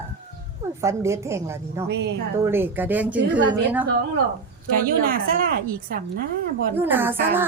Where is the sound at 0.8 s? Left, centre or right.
Centre.